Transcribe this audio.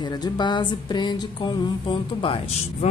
Carreira de base, prende com um ponto baixo.